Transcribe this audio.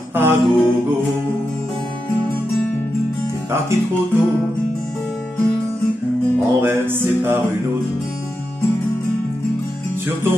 À gogo, t'es parti trop tôt, renversé par une auto. Sur ton